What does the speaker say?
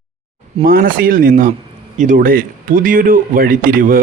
മാനസിയിൽ നിന്ന്. ഇതോടെ പുതിയൊരു വഴിത്തിരിവ്.